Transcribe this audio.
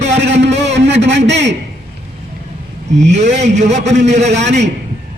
వర్గంలో ఉన్నటువంటి ఏ యువకుని మీద కానీ,